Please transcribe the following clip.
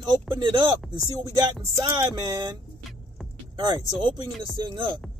Open it up and see what we got inside, man. All right, so opening this thing up.